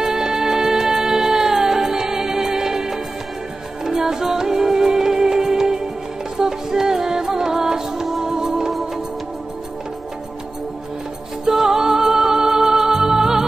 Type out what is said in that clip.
Μια ζωή στο ψέμα σου, στο